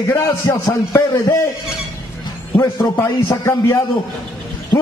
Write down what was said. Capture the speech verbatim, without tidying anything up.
Gracias al P R D, nuestro país ha cambiado.